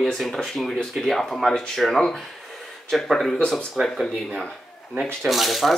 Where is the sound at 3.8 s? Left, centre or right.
Right.